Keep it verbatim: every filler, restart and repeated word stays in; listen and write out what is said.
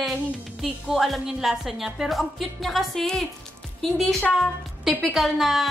Hindi ko alam yung lasa niya. Pero ang cute niya kasi. Hindi siya typical na.